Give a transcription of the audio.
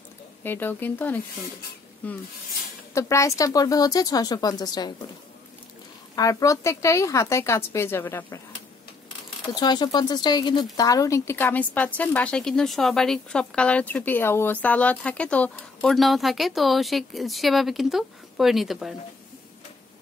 এটাও কিন্তু অনেক সুন্দর। তো প্রাইসটা পড়বে হচ্ছে 650 টাকা করে। আর প্রত্যেকটাই হাতায় কাজ পেয়ে যাবেন আপনারা। তো 650 টাকায় কিন্তু দারুণ একটি কামিজ পাচ্ছেন। বাসায় কিন্তু সবারই সব কালারের থ্রি পিস সালোয়ার থাকে, তো ওড়নাও থাকে, তো সেভাবে কিন্তু পরে নিতে পারেন।